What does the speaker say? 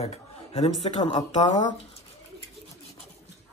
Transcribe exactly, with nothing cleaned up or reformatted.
هنمسكها نقطعها.